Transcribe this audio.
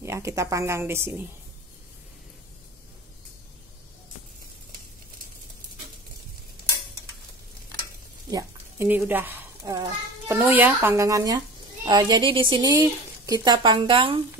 Ya, kita panggang di sini. Ya, ini udah penuh ya panggangannya. Jadi di sini kita panggang.